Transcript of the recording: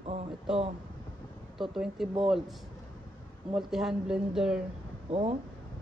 Oh, ito. 220 volts. Multi-hand blender. Oh.